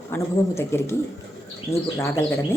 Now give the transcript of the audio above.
అనుభవము దగ్గరికి నీవు రాగలగడమే.